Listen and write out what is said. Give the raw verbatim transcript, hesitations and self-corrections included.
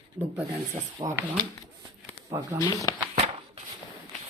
Book back answers பார்க்கலாம். பார்க்கலாமா?